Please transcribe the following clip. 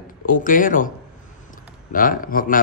ok hết rồi. Đấy, hoặc là.